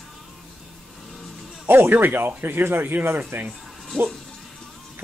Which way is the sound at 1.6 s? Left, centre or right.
Right.